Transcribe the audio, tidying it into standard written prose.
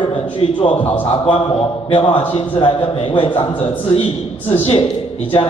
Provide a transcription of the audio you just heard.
日本去做考察观摩，没有办法亲自来跟每一位长者致意致谢。伫遮。